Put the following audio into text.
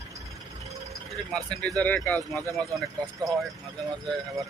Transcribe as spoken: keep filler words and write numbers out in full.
এই মার্সেন্ডিজারের কাজ মাঝে মাঝে অনেক কষ্ট হয়, মাঝে মাঝে আবার।